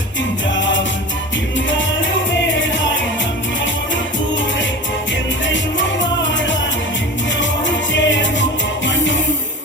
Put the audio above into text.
ഇമ്മാനുവേലായി നമ്മോട് കൂടെ എന്നെന്നും വാഴാൻ നിന്നോട് ചേർന്നു മണ്ണും.